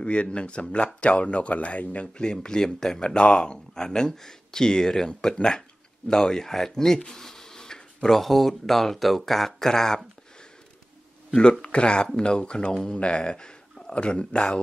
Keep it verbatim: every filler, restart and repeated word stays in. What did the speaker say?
វានឹងសម្លាប់ចោលនៅកន្លែងនឹងភ្លាមភ្លាមតែម្ដងអានឹងជារឿងពិតណាស់។ ដោយហេតុនេះ រហូតដល់ទៅការក្រាបលុតក្រាបនៅក្នុងរណ្ដៅ។